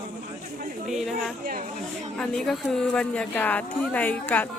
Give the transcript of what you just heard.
นี่นะคะ อันนี้ก็คือบรรยากาศที่ในกาด